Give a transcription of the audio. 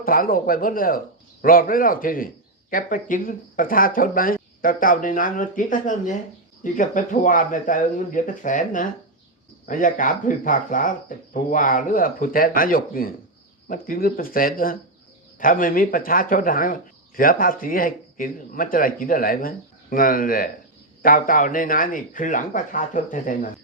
ฐานโลกไปหมดแล้วรอดไหมเราทีนี้แกไปกินประชาชนไหมเจ้าเจ้าในนั้นมันกินทั้งนั้นเนี่ยนี่ก็เป็นผู้ว่าแม่แต่เงินเดือนเป็นแสนนะ อัยการผู้พิพากษาผู้ว่าหรือผู้แทนนายกนี่ มันกินเงินเป็นแสนนะ ถ้าไม่มีประชาชนหาเสียภาษีให้กินมันจะได้กินอะไรไหมนั่นแหละเจ้าเจ้าในนั้นนี่คือหลังประชาชนแท้ๆนะ